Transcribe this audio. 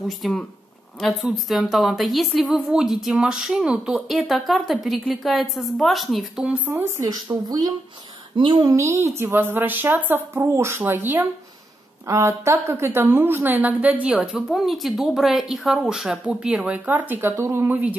Допустим, отсутствием таланта. Если вы водите машину, то эта карта перекликается с башней в том смысле, что вы не умеете возвращаться в прошлое, так как это нужно иногда делать. Вы помните доброе и хорошее по первой карте, которую мы видим.